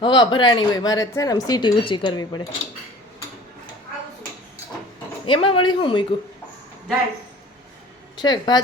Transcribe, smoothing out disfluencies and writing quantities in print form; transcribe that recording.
હવા ભરાણી હોય મારે છે ને, આમ સીટી ઊંચી કરવી પડે. એમાં વળી શું મૂક્યું? છે.